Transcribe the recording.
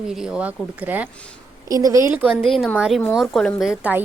வீடியோவாக கொடுக்குறேன். இந்த வெயிலுக்கு வந்து இந்த மாதிரி மோர் குழம்பு, தயிர்.